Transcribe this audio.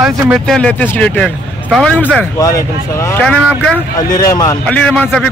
से मिलते हैं, लेते हैं इसकी डिटेल। अस्सलाम वालेकुम सर। वालेकुम सलाम। क्या नाम है आपका? अली रहमान। अली रहमान साहब।